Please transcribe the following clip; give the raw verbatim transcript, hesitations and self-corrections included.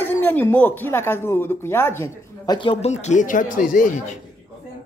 Me animou aqui na casa do, do cunhado, gente. Olha aqui é o banquete, olha pra vocês verem, gente.